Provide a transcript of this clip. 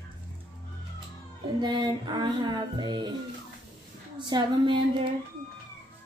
And then I have a salamander.